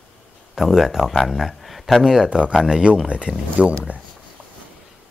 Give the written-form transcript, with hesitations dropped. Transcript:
ต้องเอื้อต่อกันนะถ้าไม่เอื้อต่อกันนะยุ่งเลยทีนี้ยุ่งเลย